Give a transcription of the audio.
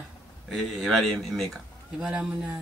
Ebala emeka? Ebala 8.